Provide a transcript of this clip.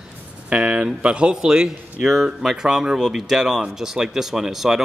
But hopefully your micrometer will be dead on, just like this one is. So I don't